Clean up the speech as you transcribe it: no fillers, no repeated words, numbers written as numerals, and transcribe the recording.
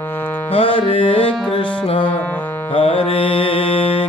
Hare Krishna Hare.